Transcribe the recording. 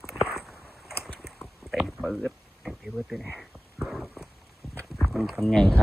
เต็มเบิด เต็มไปเบิดเลย มันคำใหญ่ค